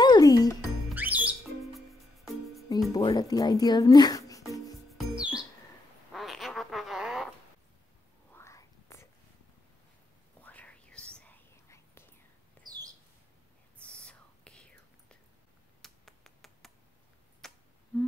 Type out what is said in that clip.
Nelly! Are you bored at the idea of Nelly? What? What are you saying? I can't. It's so cute.